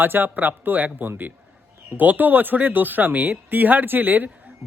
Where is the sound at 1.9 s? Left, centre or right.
Right.